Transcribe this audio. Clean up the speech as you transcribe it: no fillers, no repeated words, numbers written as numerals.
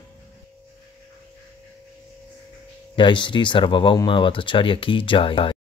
Jai Shri Sarvabhauma Bhattacharya Ki Jai.